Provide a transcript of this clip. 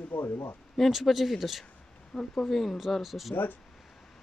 Boję, łap. Nie wiem, czy będzie widać. Ale powinno, zaraz jeszcze. Widać?